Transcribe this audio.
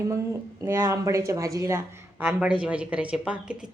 मग या आंबाड्याच्या भाजीला आंबाड्याची भाजी करायची. पहा किती.